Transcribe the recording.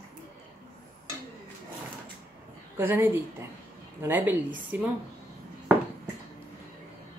Cosa ne dite? Non è bellissimo?